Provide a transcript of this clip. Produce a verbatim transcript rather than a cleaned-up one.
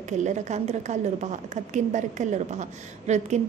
Rakandra Kallurubaha Katkin Barakallurubaha Rutkin.